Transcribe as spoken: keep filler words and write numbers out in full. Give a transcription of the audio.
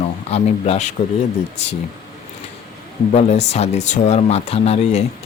আমি ব্রাশ করিয়ে দিচ্ছি, বলে সাদি ছোঁয়ার মাথা নাড়িয়ে।